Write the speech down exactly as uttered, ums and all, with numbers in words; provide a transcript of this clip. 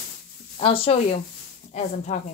I'll show you as I'm talking.